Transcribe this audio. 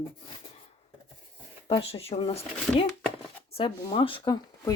Перше, що в нас тут є, це бумажка, по